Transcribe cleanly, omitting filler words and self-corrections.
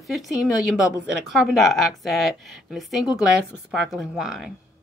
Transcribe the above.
15 million bubbles in a carbon dioxide and a single glass of sparkling wine.